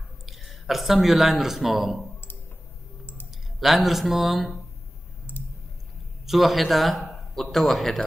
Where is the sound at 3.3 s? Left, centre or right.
Centre.